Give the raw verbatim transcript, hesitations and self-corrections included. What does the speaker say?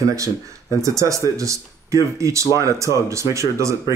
Connection. And to test it, just give each line a tug. Just make sure it doesn't break.